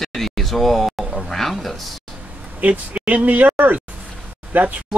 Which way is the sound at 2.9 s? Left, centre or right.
Right.